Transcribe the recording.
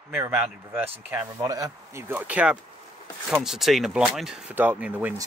Mirror mounted reversing camera monitor. You've got a cab concertina blind for darkening the